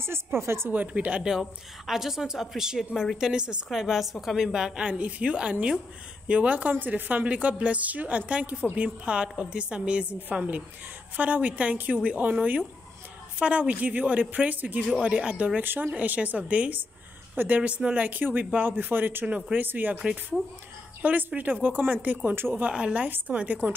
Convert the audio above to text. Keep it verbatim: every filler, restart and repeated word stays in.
This is Prophetic Word with Adele. I just want to appreciate my returning subscribers for coming back, and if you are new, you're welcome to the family. God bless you and thank you for being part of this amazing family. Father, we thank you, we honor you. Father, we give you all the praise, we give you all the adoration, Ancients of Days. But there is no like you. We bow before the throne of grace. We are grateful. Holy Spirit of God, come and take control over our lives. Come and take control.